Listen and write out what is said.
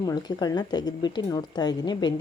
ಮೊಳಕೆಗಳನ್ನ ತೆಗೆದುಬಿಟ್ಟು ನೋಡ್ತಾ ಇದ್ದೀನಿ.